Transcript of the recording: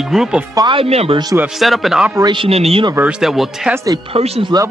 Group of 5 members who have set up an operation in the universe that will test a person's level.